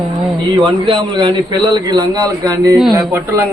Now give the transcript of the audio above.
ఈ 1 గ్రాములు కానీ, పిల్లలకి లంగాలకు కానీ, పట్టు లంగా.